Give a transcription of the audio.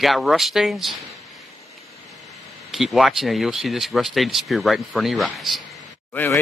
Got rust stains? Keep watching and you'll see this rust stain disappear right in front of your eyes. Anyway,